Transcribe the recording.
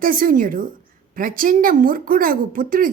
శూన్యుడు ప్రచండ మూర్ఖుడగు పుత్రుడు.